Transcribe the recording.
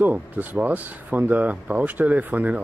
So, das war's von der Baustelle, von den